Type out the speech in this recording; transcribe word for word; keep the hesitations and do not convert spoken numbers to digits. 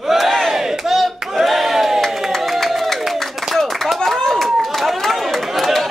Hip hip hooray! Let's go. Babalu! Babalu!